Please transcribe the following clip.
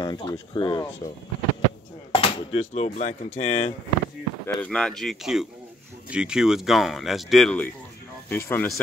To his crib, so with this little black and tan, that is not GQ. GQ is gone. That's Diddley. He's from the